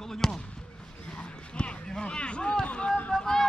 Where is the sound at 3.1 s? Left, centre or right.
Centre.